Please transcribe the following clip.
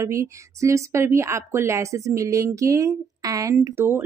Sleeves पर भी आपको लेसेस मिलेंगे एंड दो।